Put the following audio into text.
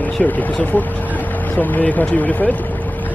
Kjørte ikke så fort som vi kanskje gjorde før.